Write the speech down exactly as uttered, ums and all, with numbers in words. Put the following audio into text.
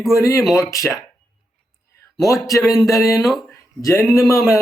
ಗುರಿ ಮೋಕ್ಷ. ಮೋಕ್ಷವೆಂದರೇನು? ಜನ್ಮ.